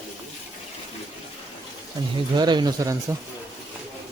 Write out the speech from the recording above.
आणि हे घर आहे विनोद सरांचं.